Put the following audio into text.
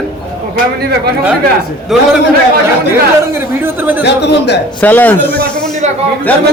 Challenge.